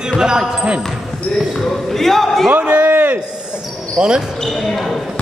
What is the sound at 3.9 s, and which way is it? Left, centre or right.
Speech, right.